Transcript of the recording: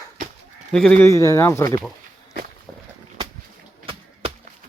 നിൽക്ക് നിൽക്ക് നിൽക്ക്, ഞാൻ ഫ്രണ്ടിൽ പോകും.